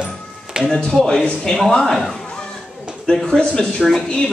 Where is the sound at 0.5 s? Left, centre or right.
Right.